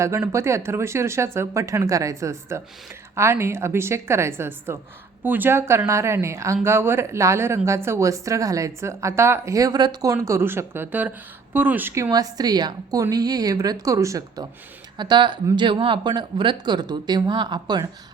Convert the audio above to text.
गणपती अथर्वशीर्षाचं पठण करायचं असतं आणि अभिषेक करायचा असतो. पूजा करणाऱ्याने अंगावर लाल रंगाचं वस्त्र घालायचं. आता हे व्रत कोण करू शकतं? तर पुरुष किंवा स्त्रिया कोणीही हे व्रत करू शकतं. आता जेव्हा आपण व्रत करतो तेव्हा आपण